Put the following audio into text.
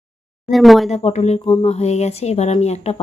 আমাদের ময়দা পটলের কোরমা হয়ে গেছে। এবার আমি একটা